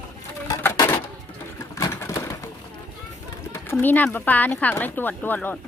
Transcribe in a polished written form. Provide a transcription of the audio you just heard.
เขามีน้ำประปานี่ค่ะก็เลยจวดจวดรถ